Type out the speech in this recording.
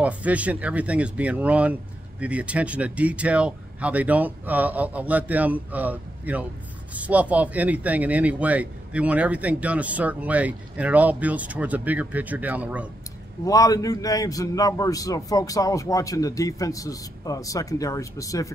Efficient everything is being run, the attention to detail, how they don't let them, slough off anything in any way. They want everything done a certain way, and it all builds towards a bigger picture down the road. A lot of new names and numbers. So, folks, I was watching the defense's secondary specifically.